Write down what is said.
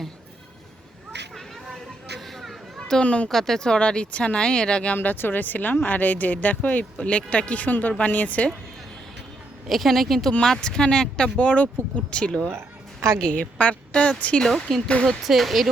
তো নৌকাতে চড়ার ইচ্ছা নাই, এর আগে আমরা চড়েছিলাম। আর এই যে দেখো এই লেকটা কি সুন্দর বানিয়েছে। এখানে কিন্তু মাঝখানে একটা বড় পুকুর ছিল আগে, পার্কটা ছিল কিন্তু হচ্ছে।